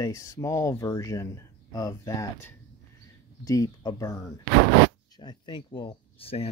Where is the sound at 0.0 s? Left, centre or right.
Centre.